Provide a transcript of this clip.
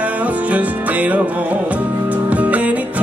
House just ain't a home.